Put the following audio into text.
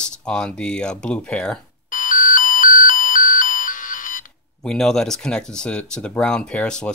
On the blue pair. We know that it's connected to the brown pair, so let's